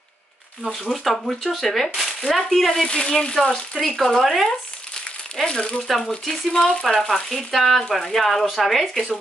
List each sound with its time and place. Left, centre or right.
0.9 s speech: centre
3.1 s speech: left
5.4 s speech: left
5.9 s speech: centre